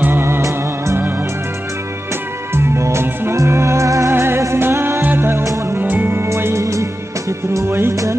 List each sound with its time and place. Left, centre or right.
0.0 s music: right
2.5 s music: right
4.1 s music: right
5.4 s music: right
5.8 s music: right